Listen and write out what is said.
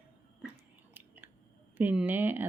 പിന്നെ.